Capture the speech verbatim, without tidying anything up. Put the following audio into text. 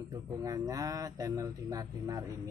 Dukungannya channel Dinar Dinar ini.